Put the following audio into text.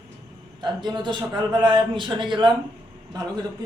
তার জন্য তো সকালবেলা মিশনে গেলাম, ভালো করে।